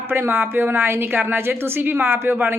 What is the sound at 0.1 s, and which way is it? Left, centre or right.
A woman's voice, right.